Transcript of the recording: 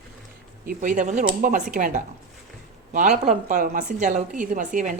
இப்போ இதை வந்து ரொம்ப மசிக்க வேண்டாம். வாழைப்பழம் மசிஞ்ச அளவுக்கு இது மசிய வேண்டாம்.